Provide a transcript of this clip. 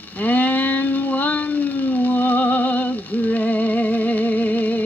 And one wore gray.